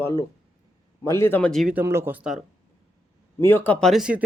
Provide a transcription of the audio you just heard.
వాళ్ళు మళ్ళీ తమ జీవితంలోకి వస్తారు. మీ యొక్క పరిస్థితి.